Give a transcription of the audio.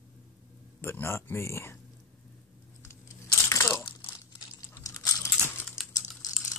But not me. Oh.